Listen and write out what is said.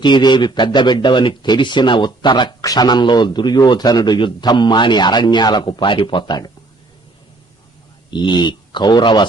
కుంతీదేవి పెద్ద బిడ్డవని తెలిసిన ఉత్తర క్షణంలో దుర్యోధనుడు యుద్ధం మాని అరణ్యాలకు పారిపోతాడు. ఈ కౌరవ